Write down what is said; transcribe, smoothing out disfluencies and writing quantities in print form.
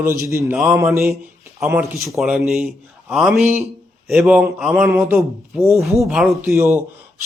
যদি না মানে, আমার কিছু করার নেই। আমি এবং আমার মতো বহু ভারতীয়।